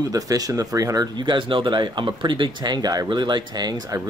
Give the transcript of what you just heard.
The fish in the 300. You guys know that I'm a pretty big tang guy. I really like tangs. I